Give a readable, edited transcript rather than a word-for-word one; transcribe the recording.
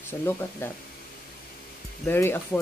So look at that. Very affordable.